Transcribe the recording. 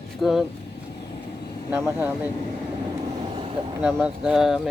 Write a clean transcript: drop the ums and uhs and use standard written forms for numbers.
Nama sa